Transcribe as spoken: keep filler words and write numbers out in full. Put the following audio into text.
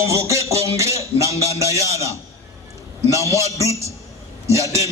Convoqué congrès na Nganda Yala na mois d'août ya.